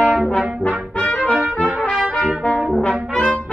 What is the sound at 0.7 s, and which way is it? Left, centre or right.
Brass instrument, centre.